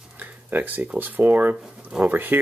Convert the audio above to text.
X equals 4. Over here,